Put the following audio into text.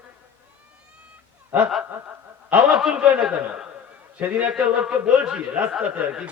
হ্যাঁ? আমার চুলকায় না কেন? সেদিন একটা লোককে বলছি রাস্তাতে আর কি।